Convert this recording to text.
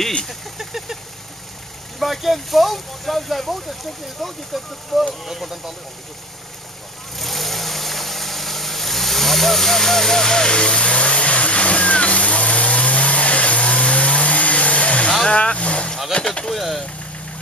Il manquait une bolt, tu changes la bolt, est-ce que les autres ils étaient toutes bonnes? Là, pas le temps de parler, on t'écoute. Ah! Recule-toi.